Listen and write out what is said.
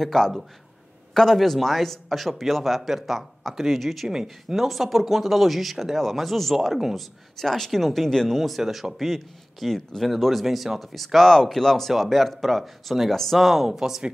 Recado. Cada vez mais a Shopee ela vai apertar, acredite em mim. Não só por conta da logística dela, mas os órgãos. Você acha que não tem denúncia da Shopee? Que os vendedores vendem sem nota fiscal, que lá é um céu aberto para sonegação, falsificação?